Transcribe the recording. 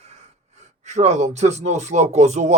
Шалом, це знов Славко.